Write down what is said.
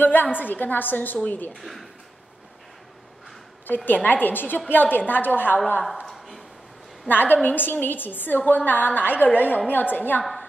就让自己跟他生疏一点。所以点来点去，就不要点他就好了。哪一个明星离几次婚啊？哪一个人有没有怎样？